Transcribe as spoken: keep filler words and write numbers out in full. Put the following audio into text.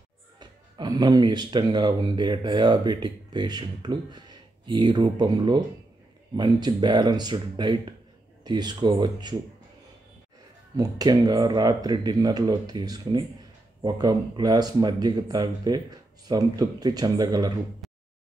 అన్నం ఇష్టంగా ఉండే డయాబెటిక్ పేషెంట్లు ఈ రూపంలో మంచి బ్యాలెన్స్డ్ డైట్ తీసుకోవచ్చు. ముఖ్యంగా రాత్రి డిన్నర్లో తీసుకుని ఒక గ్లాస్ మజ్జిగ తాగితే సంతృప్తి చెందగలరు.